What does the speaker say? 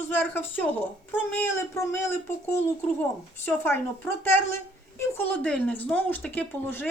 Зверху всього. Промили, промили по колу кругом. Все файно протерли і в холодильник знову ж таки положили.